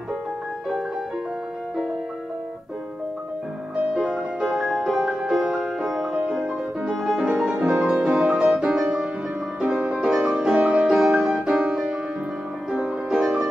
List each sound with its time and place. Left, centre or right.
3.7 s music: centre
9.8 s music: centre
10.5 s music: right
10.8 s music: centre
11.1 s music: centre